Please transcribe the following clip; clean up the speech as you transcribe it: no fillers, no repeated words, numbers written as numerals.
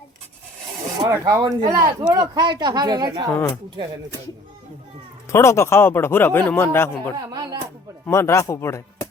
મારે ખાવાનું છે. થોડો ખાય તો સારો. હા. ઉઠે છે નથી. થોડોક તો ખાવા પડે, હુરા ભાઈનું મન રાખવું પડે. માન રાખવું પડે. મન રાખવું પડે.